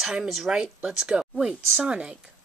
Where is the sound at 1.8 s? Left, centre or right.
Right.